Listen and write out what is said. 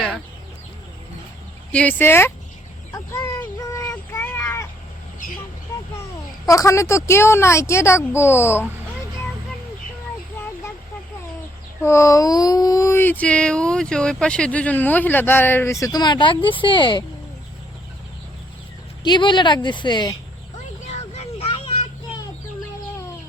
কি হয়েছে? ওখানে তো কেউ নাই, কে ডাকবো? ও ওই যে ওই পাশে দুজন মহিলা দাঁড়ায় রয়েছে, তোমার ডাক দিছে? কি বলে ডাক দিছে?